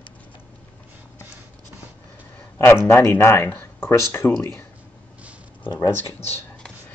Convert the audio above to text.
Out of 99, Chris Cooley for the Redskins.